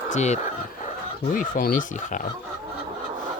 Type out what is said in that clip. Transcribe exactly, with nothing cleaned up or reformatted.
เจ็ด อุ้ยฟองนี้สีขาว